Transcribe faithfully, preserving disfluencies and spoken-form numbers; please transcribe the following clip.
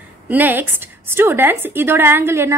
Next students, இதோட angle என்ன?